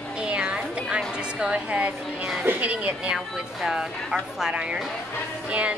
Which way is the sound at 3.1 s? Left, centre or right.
Centre.